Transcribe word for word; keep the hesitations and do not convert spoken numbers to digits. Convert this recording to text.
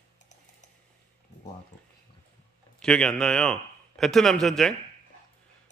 뭐가 더 기억이 안 나요. 베트남 전쟁?